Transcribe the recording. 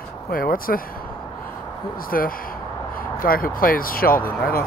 Wait, who's the guy who plays Sheldon? I don't.